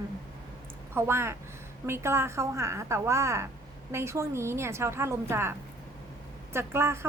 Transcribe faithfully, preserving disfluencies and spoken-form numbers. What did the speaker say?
เพราะว่าไม่กล้าเข้าหาแต่ว่าในช่วงนี้เนี่ยชาวธาตุลมจะจะกล้าเข้า